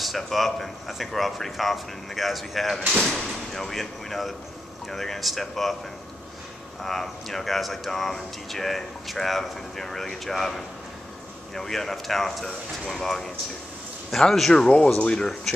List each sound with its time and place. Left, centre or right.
0.0 s speech: centre
6.8 s speech: centre
14.3 s speech: centre